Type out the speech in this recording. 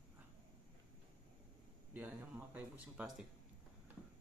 Dia hanya memakai bushing plastik.